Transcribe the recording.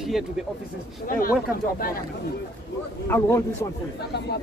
Here to the offices. Welcome to our program. I'll hold this one for you.